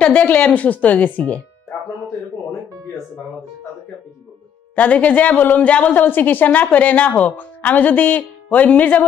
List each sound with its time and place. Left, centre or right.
0.0 s a woman's voice: centre
4.7 s a woman's voice: centre